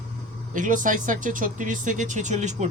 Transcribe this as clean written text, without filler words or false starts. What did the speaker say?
এগুলো সাইজ থাকছে 36 থেকে 46 পর্যন্ত।